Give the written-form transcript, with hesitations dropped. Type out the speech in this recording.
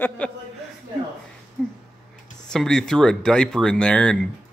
Somebody threw a diaper in there and